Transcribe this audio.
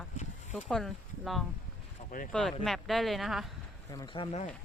ทุกคนลอง ออกไปเลย เปิด map ได้เลยนะคะ เนี่ยมันข้ามได้